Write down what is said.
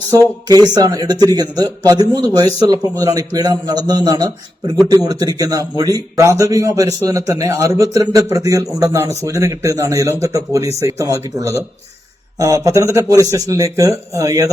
POCSO കേസാണ് എടുത്തിരിക്കുന്നത്. 13 വയസ്സുള്ളപ്പോൾ മുതലാണ് ഈ പീഡനം നടന്നതെന്നാണ് പെൺകുട്ടി കൊടുത്തിരിക്കുന്ന മൊഴി. പ്രാഥമിക പരിശോധന തന്നെ 62 പ്രതികൾ ഉണ്ടെന്നാണ് സൂചന കിട്ടിയതെന്നാണ് ഇലവുംതിട്ട പോലീസ് വ്യക്തമാക്കിയിട്ടുള്ളത്. പത്തനംതിട്ട പോലീസ് സ്റ്റേഷനിലേക്ക്.